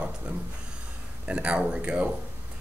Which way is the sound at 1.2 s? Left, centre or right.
Centre.